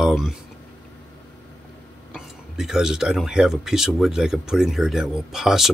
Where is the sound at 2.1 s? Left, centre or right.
Centre.